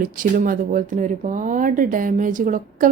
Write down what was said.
പൊളിച്ചിലും അതുപോലെ തന്നെ ഒരുപാട് ഡാമേജുകളൊക്കെ.